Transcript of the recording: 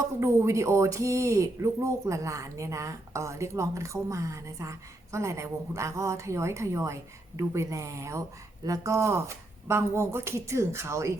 ดูวิดีโอที่ลูกๆหลานๆเนี่ยนะเรียกร้องกันเข้ามานะจ๊ะก็หลายๆวงคุณอาก็ทยอยทยอยดูไปแล้ว แล้วก็บางวงก็คิดถึงเขาอีก